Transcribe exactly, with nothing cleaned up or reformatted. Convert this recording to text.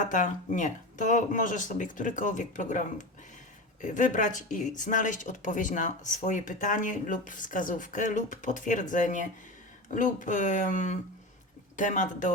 Nie. To możesz sobie którykolwiek program wybrać i znaleźć odpowiedź na swoje pytanie lub wskazówkę, lub potwierdzenie, lub ym, temat do.